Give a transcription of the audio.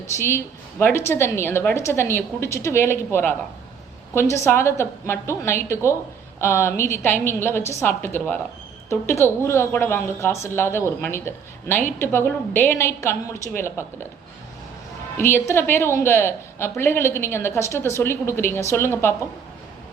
வச்சு வடித்த தண்ணி, அந்த வடித்த தண்ணியை குடிச்சிட்டு வேலைக்கு போகிறாராம். கொஞ்சம் சாதத்தை மட்டும் நைட்டுக்கோ மீதி டைமிங்கில் வச்சு சாப்பிட்டுக்கிருவாராம். தொட்டுக்க ஊறுகாய் கூட வாங்க காசு இல்லாத ஒரு மனிதர் நைட்டு பகலும் டே நைட் கண் முழிச்சு வேலை பார்க்குறாரு. இது எத்தனை பேர் உங்கள் பிள்ளைகளுக்கு நீங்கள் அந்த கஷ்டத்தை சொல்லி கொடுக்குறீங்க சொல்லுங்கள் பார்ப்போம்.